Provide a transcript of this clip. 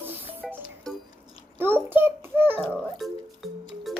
로켓.